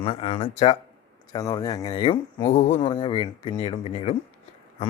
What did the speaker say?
ആണ്. ച ച എന്ന് പറഞ്ഞാൽ അങ്ങനെയും, മുഹുഹു എന്ന് പറഞ്ഞാൽ പിന്നീടും പിന്നീടും.